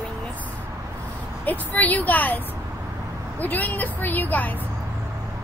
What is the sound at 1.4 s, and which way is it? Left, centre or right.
A woman's voice, left.